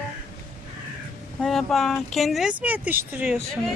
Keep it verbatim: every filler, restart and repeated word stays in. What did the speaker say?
Merhaba. Kendiniz mi yetiştiriyorsunuz?